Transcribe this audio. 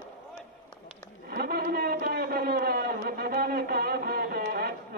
समझ नहीं पाए बल्लेबाज, न जाने कहाँ खो गए।